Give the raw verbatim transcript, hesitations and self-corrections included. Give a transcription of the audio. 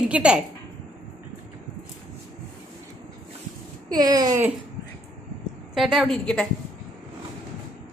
ഇരിക്കട്ടെ. ഏ ചേട്ടാ അവിടെ ഇരിക്കട്ടെ.